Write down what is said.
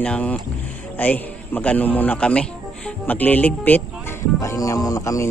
Ng ay magano muna kami, magliligpit, pahinga muna kami.